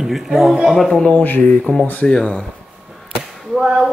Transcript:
Minutes. Moi, en attendant, j'ai commencé à.